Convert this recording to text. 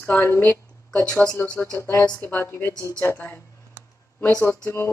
कहानी में कछुआ स्लो स्लो चलता है, उसके बाद भी वह जीत जाता है। मैं सोचती हूँ।